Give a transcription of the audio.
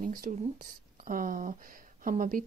students, हम अभी